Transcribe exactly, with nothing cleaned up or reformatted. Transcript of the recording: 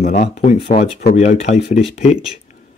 Similar, point five is probably okay for this pitch.